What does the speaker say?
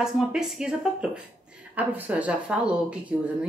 Faça uma pesquisa para a prof. A professora já falou o que que usa no